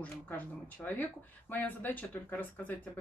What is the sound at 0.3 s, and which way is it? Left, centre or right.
A woman's voice, left.